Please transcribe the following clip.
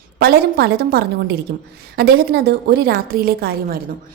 പലരും പലതും പറഞ്ഞുകൊണ്ടിരിക്കും. അദ്ദേഹത്തിനത് ഒരു രാത്രിയിലെ കാര്യമായിരുന്നു.